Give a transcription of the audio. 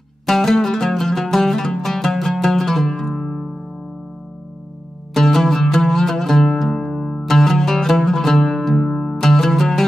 (no speech)